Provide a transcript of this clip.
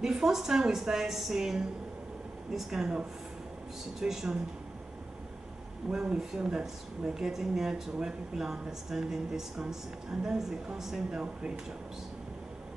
The first time we started seeing this kind of situation where we feel that we're getting near to where people are understanding this concept, and that's the concept that will create jobs.